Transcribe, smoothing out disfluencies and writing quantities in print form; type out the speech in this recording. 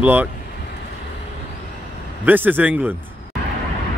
Block. This is England.